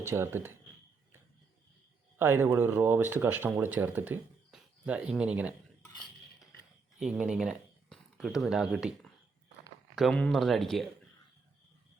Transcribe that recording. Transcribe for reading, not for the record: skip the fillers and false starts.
ചേർത്തിട്ട് അതിന്റെ കൂടെ ഒരു റോബസ്റ്റ് കഷ്ണം കൂടെ ചേർത്തിട്ട് ഇതാ ഇങ്ങനെ ഇങ്ങനെ ഇങ്ങനെ ഇങ്ങനെ കിട്ടുന്നില്ല, കിട്ടി. ഗം എന്ന് പറഞ്ഞ് അടിക്കുക.